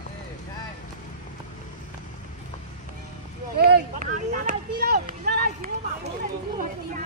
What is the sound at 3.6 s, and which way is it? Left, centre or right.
Speech, right.